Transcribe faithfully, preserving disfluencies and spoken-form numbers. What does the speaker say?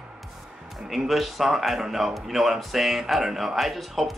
An English song? I don't know. You know what I'm saying? I don't know. I just hope